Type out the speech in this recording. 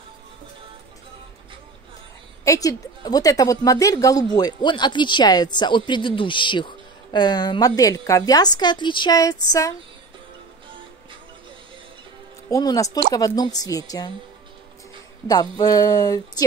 Вот эта вот модель голубой, он отличается от предыдущих. Моделька вязкой отличается. Он у нас только в одном цвете. Да, те